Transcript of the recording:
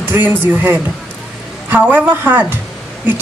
Dreams you had. However hard it